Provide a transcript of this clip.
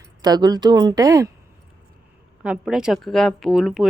తగులుతూ ఉంటే అప్పుడే చక్కగా పూలు.